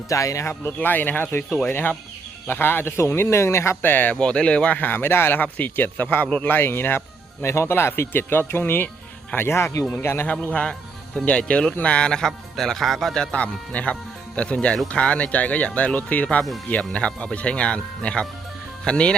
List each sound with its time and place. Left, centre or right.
0.1 s speech: left
0.8 s speech: left
3.8 s speech: left
4.2 s speech: centre; by 10.2 s left
10.5 s music: centre
11.3 s speech: centre